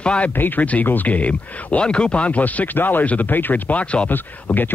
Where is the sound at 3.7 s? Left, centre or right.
Left.